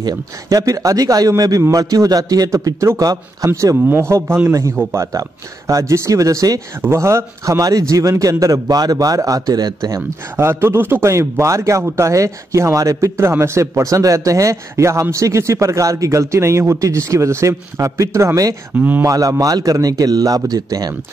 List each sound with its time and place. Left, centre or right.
0.0 s a man's voice: right
3.8 s a man's voice: right
6.9 s a man's voice: right
9.9 s speech: right
18.8 s speech: right
19.0 s a man's voice: right